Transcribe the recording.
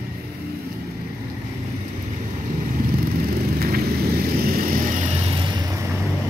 (no speech)